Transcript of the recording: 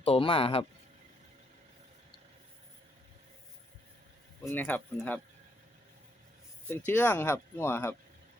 โตมาครับ เบิ่งนะครับนะครับ เชื่องๆครับงัวครับ